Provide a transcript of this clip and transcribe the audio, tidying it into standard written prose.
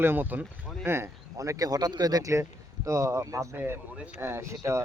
মতন। হ্যাঁ, অনেকে হঠাৎ করে দেখলে তো ভাববে সেটা।